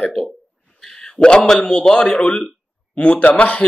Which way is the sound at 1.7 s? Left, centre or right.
Centre.